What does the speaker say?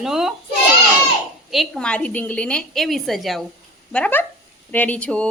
છે. એક મારી ઢીંગલીને એવી સજાવું, બરાબર? રેડી છો?